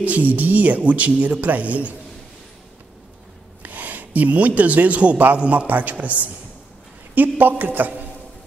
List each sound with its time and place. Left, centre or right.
0.0 s speech: right
3.6 s a man's voice: right
7.2 s speech: right